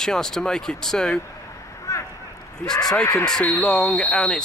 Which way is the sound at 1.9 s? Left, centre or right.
Left.